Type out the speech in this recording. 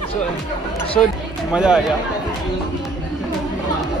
सो मज़ा आ गया।